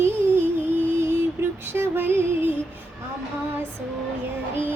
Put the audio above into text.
वृक्षवल्ली आम्हा सोयरी.